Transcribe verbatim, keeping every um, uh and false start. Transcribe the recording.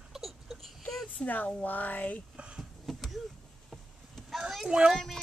That's not why. Well.